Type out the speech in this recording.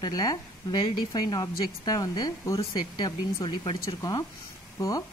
Well defined objects தான் வந்து ஒரு செட்டு அப்படின்னு சொல்லி படிச்சிருக்கோம். இப்போது.